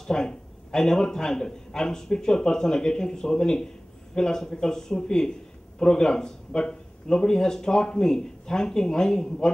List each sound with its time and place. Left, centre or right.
0.0 s a man's voice: centre